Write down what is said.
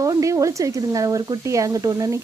தோண்டி ஒளிச்சு வைக்குதுங்க. ஒரு குட்டி அங்கிட்டு ஒன்று.